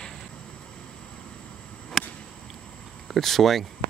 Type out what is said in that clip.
Good swing.